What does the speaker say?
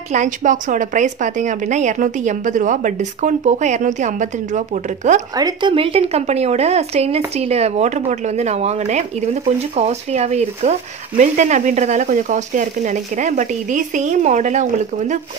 Lunch பாக்ஸோட price பார்த்தீங்க அப்படின்னா 280 ரூபா. பட் டிஸ்கவுண்ட் போக 252 ரூபா போட்டிருக்கு. அடுத்து மில்டன் கம்பெனியோட stainless steel water bottle வந்து நான் வாங்கினேன். இது வந்து கொஞ்சம் காஸ்ட்லியாகவே இருக்குது. மில்டன் அப்படின்றதால கொஞ்சம் காஸ்ட்லியாக இருக்குன்னு நினைக்கிறேன். பட் இதே சேம் மாடலாக உங்களுக்கு வந்து